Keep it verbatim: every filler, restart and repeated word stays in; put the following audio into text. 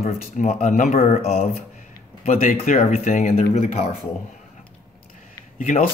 Of, a number of, but they clear everything and they're really powerful. You can also